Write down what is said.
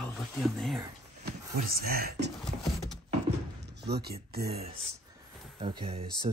Oh, look down there. What is that? Look at this. Okay, so